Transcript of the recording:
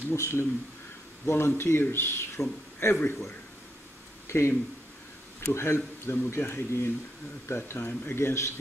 Muslim volunteers from everywhere came to help the Mujahedeen at that time against